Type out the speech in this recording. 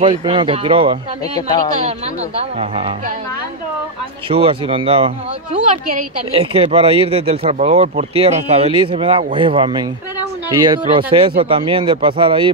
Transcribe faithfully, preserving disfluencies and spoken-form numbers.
Fue el primero que tiró, va. También el marica de Armando andaba. Ajá. Armando, Sugar sí no andaba. No, Sugar quiere ir también. Es que para ir desde El Salvador por tierra hasta Belice me da hueva, men. Y el proceso también de pasar ahí.